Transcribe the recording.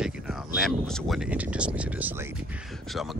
Lammy was the one that introduced me to this lady. So I'm gonna